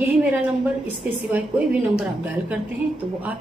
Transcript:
यही मेरा नंबर, इसके सिवाय कोई भी नंबर आप डायल करते हैं तो वो आप।